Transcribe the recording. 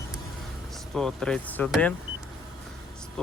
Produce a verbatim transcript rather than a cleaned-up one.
сто тридцять один.